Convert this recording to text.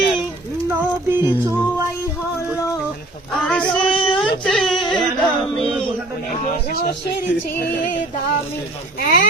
নবীর ছোঁয়াই হলো আরশের চেয়ে দামি, আরশের চেয়ে দামি।